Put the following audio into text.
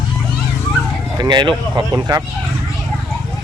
เป็นไงลูก ขอบคุณครับ